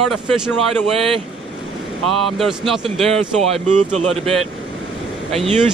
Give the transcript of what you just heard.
Started fishing right away. There's nothing there, so I moved a little bit. And usually